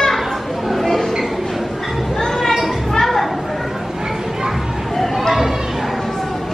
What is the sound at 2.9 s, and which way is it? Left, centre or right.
Chatter, centre.